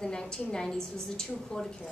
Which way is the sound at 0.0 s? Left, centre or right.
Centre.